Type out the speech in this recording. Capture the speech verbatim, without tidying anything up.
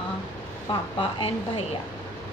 Papa and Bhaiya.